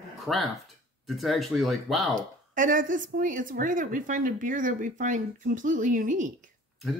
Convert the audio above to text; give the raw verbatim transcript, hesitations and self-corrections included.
craft. It's actually like, wow. And at this point, it's rare that we find a beer that we find completely unique. It